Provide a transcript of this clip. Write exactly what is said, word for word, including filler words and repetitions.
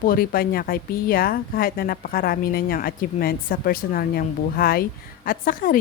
Puri pa niya kay Pia kahit na napakarami na niyang achievement sa personal niyang buhay at sa career.